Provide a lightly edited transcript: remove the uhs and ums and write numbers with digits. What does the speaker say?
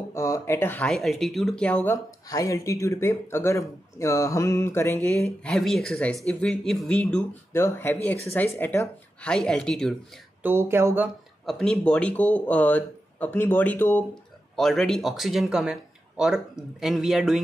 At a high altitude क्या होगा, high altitude पे अगर हम करेंगे heavy exercise, if we do the heavy exercise at a high altitude, तो क्या होगा, अपनी बॉडी तो ऑलरेडी ऑक्सीजन कम है और and we are doing.